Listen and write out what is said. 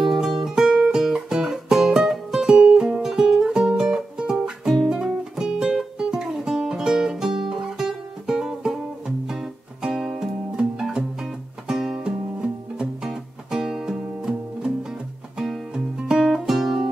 (no speech)